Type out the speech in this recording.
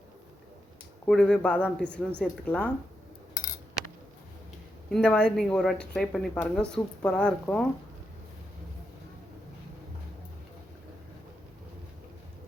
கூடவே பாதாம் பிசினும் சேர்த்துக்கலாம். இந்த மாதிரி நீங்கள் ஒரு வாட்டி ட்ரை பண்ணி பாருங்கள், சூப்பராக இருக்கும்.